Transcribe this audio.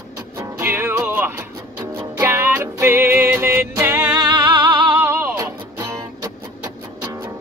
You gotta feel it now.